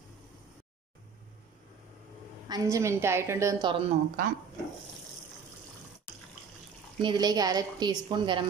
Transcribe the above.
5 minute ആയിട്ടുണ്ട്. ഒന്ന് തുറന്ന് നോക്കാം. ഇനി ഇതിലേക്ക് 1/2 ടീസ്പൂൺ ഗരം